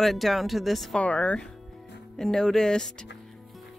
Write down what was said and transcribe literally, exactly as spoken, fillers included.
Got it down to this far and noticed.